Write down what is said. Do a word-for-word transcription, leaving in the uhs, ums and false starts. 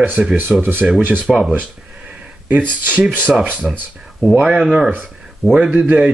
Recipe, so to say, which is published. It's cheap substance. Why on earth? Where did the